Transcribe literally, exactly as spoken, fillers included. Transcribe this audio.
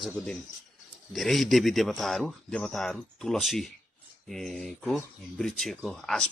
आजको दिन धेरै देवी देवताहरू देवताहरू तुलसी को वृक्षको आस।